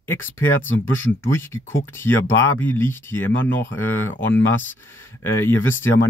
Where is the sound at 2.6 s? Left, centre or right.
Centre.